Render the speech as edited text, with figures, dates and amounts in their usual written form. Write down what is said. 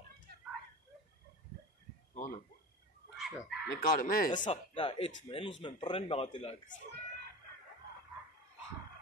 Ոնը։ Նկարում ես։ Հեսա, նա, էդ մեն ուզում եմ պռեն մի հատ էլ ակս։